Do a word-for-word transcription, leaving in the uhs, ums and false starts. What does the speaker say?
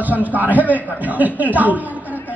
संस्कार हेबे करता। जाओ।